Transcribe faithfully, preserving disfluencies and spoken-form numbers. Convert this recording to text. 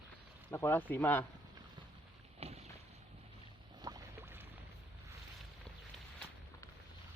นครราชสีมา